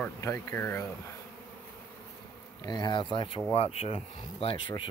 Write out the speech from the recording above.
And take care of. Anyhow, thanks for watching. Thanks for